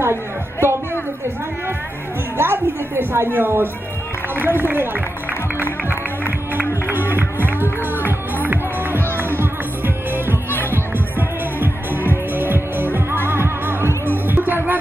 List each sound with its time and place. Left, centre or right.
0.0 s music: right
2.3 s speech: right
5.6 s music: right